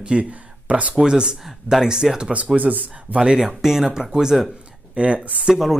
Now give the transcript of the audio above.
Que para as coisas darem certo, para as coisas valerem a pena, para a coisa ser valorizada.